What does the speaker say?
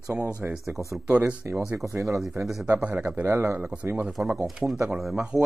Somos constructores y vamos a ir construyendo las diferentes etapas de la catedral. La construimos de forma conjunta con los demás jugadores.